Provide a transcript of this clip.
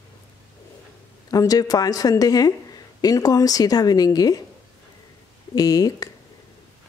हम जो 5 फंदे हैं इनको हम सीधा बिनेंगे। 1।